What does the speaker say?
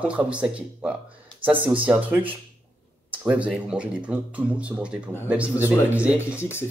Contre à vous saquer. Voilà. Ça, c'est aussi un truc. Ouais, vous allez vous manger des plombs, tout le monde se mange des plombs. Même si vous avez révisé. La critique, c'est